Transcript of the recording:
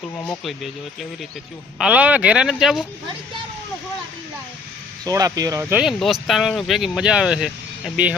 સ્કૂલમાં મોકલી દેજો. એટલે એવી રીતે થયું. હાલો, હવે ઘેરે નથી જવું? સોડા પીવડાવવા જોઈએ ને, દોસ્તાનો ભેગી મજા આવે છે. એ બે.